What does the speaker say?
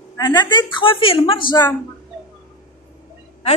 هنا تيتخوى فيه المرجان.